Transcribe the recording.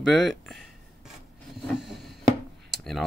Bit. And